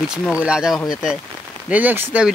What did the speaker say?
बीच में हो आजा हो जाता है। देख सकते।